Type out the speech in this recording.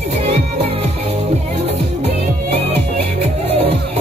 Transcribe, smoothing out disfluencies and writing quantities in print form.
내 모습이.